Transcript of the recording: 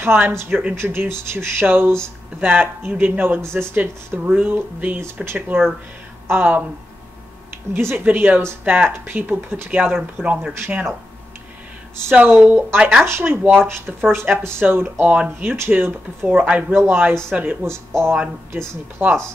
Times you're introduced to shows that you didn't know existed through these particular music videos that people put together and put on their channel. So I actually watched the first episode on YouTube before I realized that it was on Disney Plus.